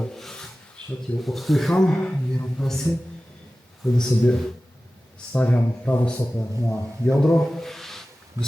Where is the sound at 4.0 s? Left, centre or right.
Centre.